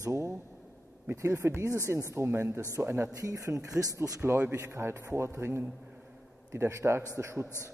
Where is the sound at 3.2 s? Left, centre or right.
Right.